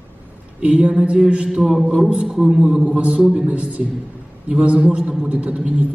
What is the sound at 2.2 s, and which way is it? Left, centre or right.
Speech, centre.